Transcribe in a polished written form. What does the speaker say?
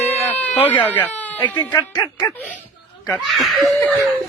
हो गया, हो गया। Acting cut, cut, cut, cut.